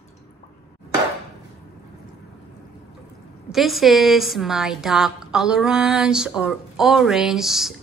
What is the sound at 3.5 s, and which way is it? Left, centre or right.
A woman's voice, centre.